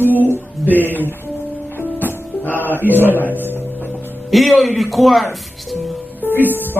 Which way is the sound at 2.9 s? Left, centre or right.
Left.